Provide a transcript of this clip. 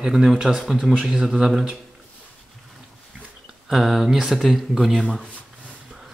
Jak będę miał czas, w końcu muszę się za to zabrać. Niestety go nie ma.